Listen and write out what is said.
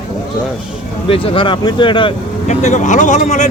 50। বেঁচে ঘর আপনি তো এটা এর থেকে ভালো ভালো মালের।